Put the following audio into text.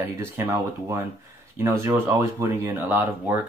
He just came out with one. You know, Zero's always putting in a lot of work.